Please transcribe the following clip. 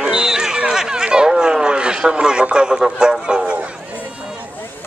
Oh, and the Seminoles recover the fumble.